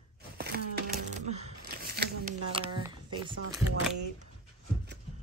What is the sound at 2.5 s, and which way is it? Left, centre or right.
Speech, centre.